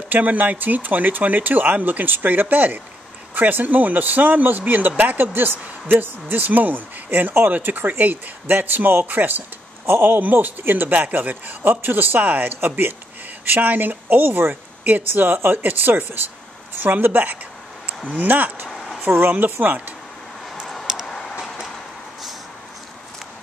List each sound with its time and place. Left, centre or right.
0.1 s speech: right
9.8 s speech: right
10.1 s speech: right
14.5 s speech: right
15.0 s speech: right
20.8 s a sound: centre
21.1 s vehicle: centre